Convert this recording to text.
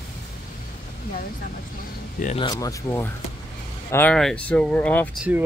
Yeah, there's not much more. Yeah, not much more. All right, so we're off to